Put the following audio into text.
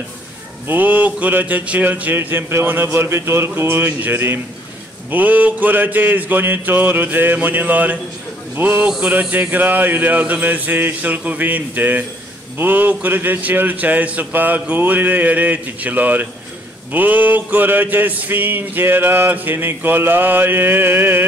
Bucură-te, cel ce ești împreună vorbitor cu îngerii! Bucură-te, izgonitorul demonilor! Bucură-te, graiule al dumnezeieștilor cuvinte! Bucură-te, cel ce ai supat gurile ereticilor! Bucură-te, Sfinte Ierarhe Nicolae!